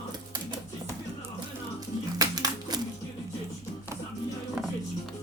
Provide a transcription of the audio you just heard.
Kiedy gdzieś spierdala wena, jak się nie kurwisz, kiedy dzieci zabijają dzieci.